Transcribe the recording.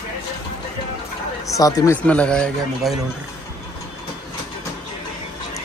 साथ ही में इसमें लगाया गया मोबाइल होल्डर।